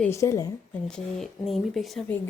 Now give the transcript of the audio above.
Special आहे, म्हणजे नेहमीपेक्षा वेगळं.